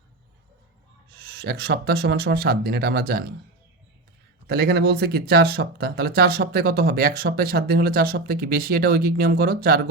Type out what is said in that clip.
এক সপ্তাহ সমান সমান 7 দিন, এটা আমরা জানি। তাহলে এখানে বলছে কি 4 সপ্তাহ, তাহলে 4 সপ্তাহে কত হবে? এক সপ্তাহে 7 দিন হলে 4 সপ্তাহে কি বেশি? এটা ঐকিক নিয়ম করো, 4।